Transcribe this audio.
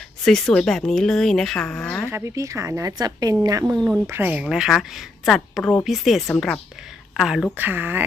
สวยๆแบบนี้เลยนะคะพี่ๆค่ะนะจะเป็นณเมืองนนท์แผงนะคะ จัดโปรพิเศษสำหรับ ลูกค้า